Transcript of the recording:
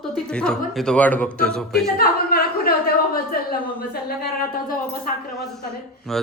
तो तिथे थांबून इथं वाट बघतोय झोपायची. तिथं थांबून मला खुणावतोय, बाबा चल बाबा चल, कारण आता जवळपास 11 वाजत आले.